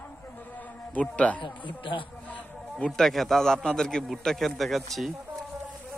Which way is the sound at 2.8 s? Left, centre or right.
Centre.